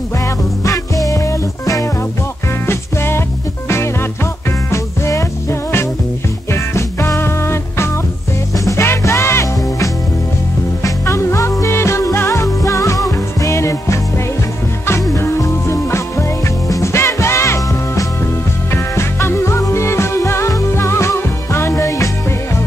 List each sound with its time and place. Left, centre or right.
1.0 s music: left
2.6 s music: left